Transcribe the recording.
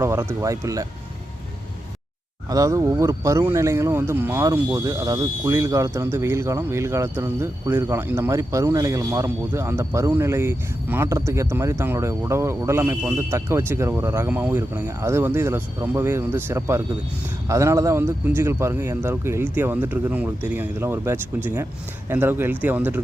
வரத்துக்கு வாய்ப்பு இல்லை. அதாவது ஒவ்வொரு பருவநிலைகளும் வந்து மாறும்போது, அதாவது குளிர் காலத்துலேருந்து வெயில் காலம், வெயில் காலத்துலேருந்து குளிர்காலம், இந்த மாதிரி பருவநிலைகள் மாறும்போது அந்த பருவநிலை மாற்றத்துக்கு ஏற்ற மாதிரி தங்களுடைய உடலமைப்பை வந்து தக்க வச்சுக்கிற ஒரு ரகமாகவும் இருக்கணுங்க. அது வந்து இதில் ரொம்பவே வந்து சிறப்பாக இருக்குது. அதனால தான் வந்து குஞ்சுகள் பாருங்கள் எந்த அளவுக்கு ஹெல்த்தியாக வந்துட்டுருக்குன்னு உங்களுக்கு தெரியும். இதெல்லாம் ஒரு பேட்ச் குஞ்சுங்க எந்த அளவுக்கு ஹெல்த்தியாக வந்துட்டு.